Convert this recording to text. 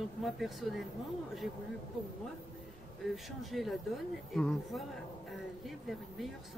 Donc moi personnellement, j'ai voulu pour moi changer la donne et pouvoir aller vers une meilleure santé.